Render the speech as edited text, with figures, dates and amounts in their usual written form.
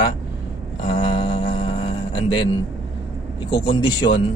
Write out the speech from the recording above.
And then ikokondisyon.